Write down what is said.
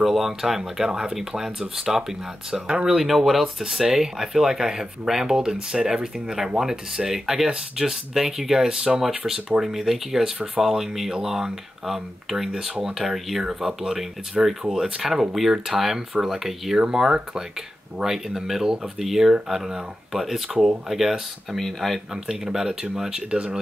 For a long time. Like, I don't have any plans of stopping that, so I don't really know what else to say. I feel like I have rambled and said everything that I wanted to say. I guess just thank you guys so much for supporting me. Thank you guys for following me along during this whole entire year of uploading. It's very cool. It's kind of a weird time for like a year mark, like right in the middle of the year. I don't know, but it's cool, I guess. I mean, I'm thinking about it too much. It doesn't really